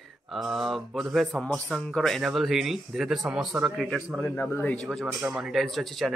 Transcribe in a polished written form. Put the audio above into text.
ବୋଧହୁଏ ସମସ୍ତଙ୍କର ଏନାବଲ୍ ହେଇନି। ଧୀରେ ଧୀରେ ସମସ୍ତଙ୍କର କ୍ରିଏଟର୍ସ ମାନଙ୍କର ଏନାବଲ୍ ହେଇଯିବ, ଯେଉଁମାନଙ୍କର ମନିଟାଇଜ୍ଡ ଅଛି ଚ୍ୟାନେଲ୍।